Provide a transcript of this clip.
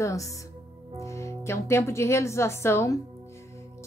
Que é um tempo de realização.